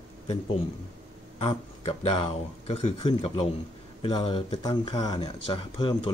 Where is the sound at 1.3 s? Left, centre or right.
Left.